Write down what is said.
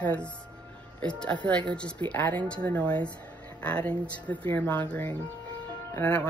Because I feel like it would just be adding to the noise, adding to the fear-mongering, and I don't